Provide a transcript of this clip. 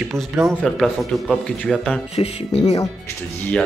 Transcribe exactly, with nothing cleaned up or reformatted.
Pouce blanc, faire le plafond tout propre que tu as peint. C'est si mignon. Je te dis à